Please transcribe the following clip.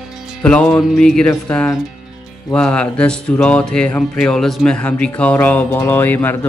پلان می گرفتند و دستورات امپریالیسم امریکا را بالای مردم.